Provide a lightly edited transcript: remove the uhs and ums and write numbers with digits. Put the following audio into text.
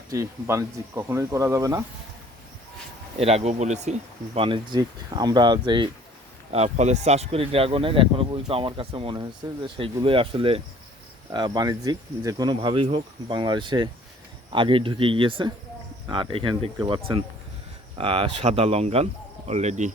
বাণিজ্যিক কখনোই করা যাবে না। এর আগেও বলেছি, বাণিজ্যিক আমরা যেই ফলের চাষ করি ড্রাগনের, এখনও পর্যন্ত আমার কাছে মনে হয়েছে যে সেইগুলোই আসলে বাণিজ্যিক, যে কোনোভাবেই হোক বাংলাদেশে আগেই ঢুকে গিয়েছে। আর এখানে দেখতে পাচ্ছেন সাদা লঙ্গান অলরেডি।